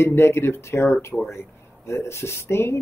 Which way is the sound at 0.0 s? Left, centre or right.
Left.